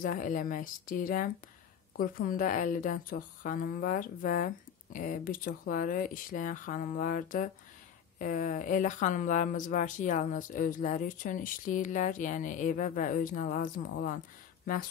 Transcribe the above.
İzah eləmək istəyirəm. Qrupumda 50-dən çox xanım var və bir çoxları işləyən xanımlardır. Elə xanımlarımız var ki, yalnız özləri üçün işləyirlər, yəni evə və özünə lazım olan.